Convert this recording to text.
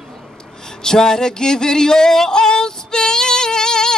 Try to give it your own spin.